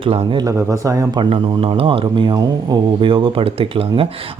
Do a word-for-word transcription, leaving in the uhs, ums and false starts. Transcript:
இல்லை விவசாயம் பண்ணணுன்னாலும் அருமையாகவும் உபயோகப்படுத்திக்கலாங்க.